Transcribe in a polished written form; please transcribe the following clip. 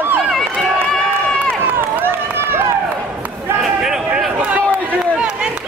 Let's go, Adrian!